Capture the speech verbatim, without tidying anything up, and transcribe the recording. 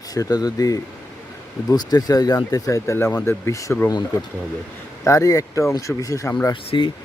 সেটা যদি বুঝতে চাই, জানতে চাই, তাহলে আমাদের বিশ্ব ভ্রমণ করতে হবে। তারই একটা অংশ বিশেষ আমরা আসছি।